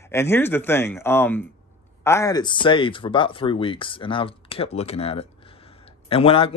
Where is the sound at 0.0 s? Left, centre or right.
Centre.